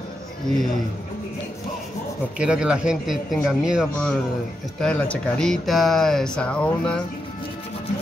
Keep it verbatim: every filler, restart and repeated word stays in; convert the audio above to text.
Y no quiero que la gente tenga miedo por estar en la Chacarita, esa onda.